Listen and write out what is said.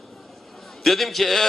Dedim ki eğer